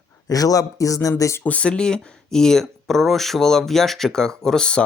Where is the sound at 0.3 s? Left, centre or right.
Left.